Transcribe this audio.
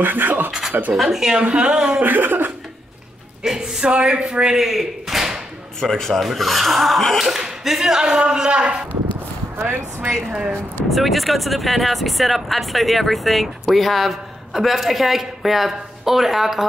That's awesome. Honey, I'm home. It's so pretty. So excited, look at it. This is, I love life. Home sweet home. So we just got to the penthouse. We set up absolutely everything. We have a birthday cake. We have all the alcohol.